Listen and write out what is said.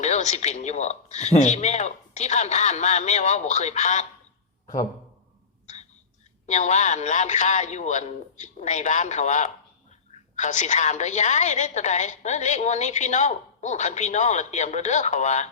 เด้อ มันสิเป็นอยู่บ่ ที่แม่ ที่ผ่านๆ มาแม่เว้าบ่เคยพลาด ครับ ยังว่าอันร้านค้าอยู่อันในบ้านเขาว่า เขาสิถามเด้อ ยายได้ตัวใด เออ เลขงวดนี้พี่น้อง คันพี่น้องละเตรียมเด้อ เขาว่า